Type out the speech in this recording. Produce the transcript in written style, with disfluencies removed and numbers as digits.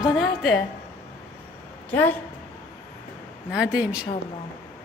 Abla nerede? Gel. Neredeymiş ablam?